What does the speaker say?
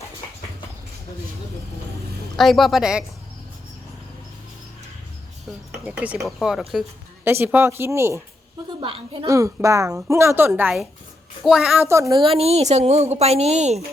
ເອົາອີກບໍ່ປາແດກ? ຢ່າຄືຊິບໍ່ພໍດອກ ຄືໄດ້ຊິພໍกินนี่ มันคือบางแท้เนาะ บาง มึงเอาต้นใด กูให้เอาต้นเหนือนี่ เซิงมือกูไปนี่